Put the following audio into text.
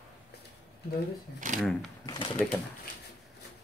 ধরে দিছি। আচ্ছা, দেখে না।